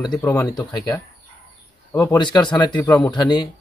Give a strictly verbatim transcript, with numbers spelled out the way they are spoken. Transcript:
প্রমাণিত খাইকা। Abo poriskar sanai Tripura Mothani.